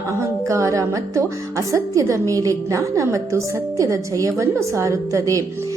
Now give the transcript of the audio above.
ಅಹಂಕಾರ ಮತ್ತು ಅಸತ್ಯದ ಮೇಲೆ ಜ್ಞಾನ ಮತ್ತು ಸತ್ಯದ ಜಯವನ್ನು ಸಾರುತ್ತದೆ.